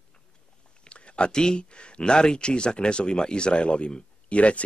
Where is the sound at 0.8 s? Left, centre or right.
Left.